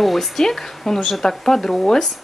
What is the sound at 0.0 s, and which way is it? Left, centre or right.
Speech, centre.